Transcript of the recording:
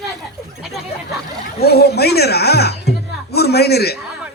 ஓஹோ, மைனரா? ஊர் மைனரு.